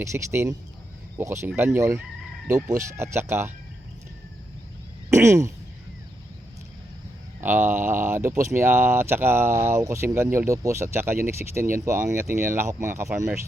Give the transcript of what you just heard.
16, Wukosim Granule, Dupus at saka Dupus at saka Wukosim Granule, Dupus at saka Unique 16. Yun po ang ating nilalahok, mga ka-farmers.